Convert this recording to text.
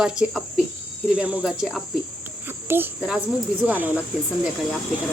मुगाचे आप्पे, हिरव्या मुगाचे आप्पे. तर आज मूग भिजू घालावं लागते संध्याकाळी आप्पे करायला.